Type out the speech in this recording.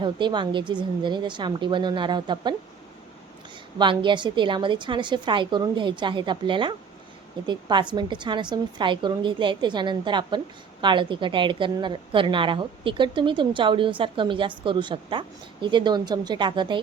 होते. वांग्याची झणझणीत अशी आमटी बनवणार आहोत आपण. वांगे असे तेलामध्ये छान असे फ्राय करून घ्यायचे आहेत आपल्याला. इथे 5 मिनटं छान असं मी फ्राय करून घेतले आहे. त्याच्यानंतर आपण काळं तिखट ॲड करणार आहोत. तिखट तुम्ही तुमच्या आवडीनुसार कमी जास्त करू शकता. इथे 2 चमचे टाकत आहे.